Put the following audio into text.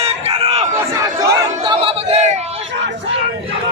কেন? প্রশাসন জবাব দে। প্রশাসন।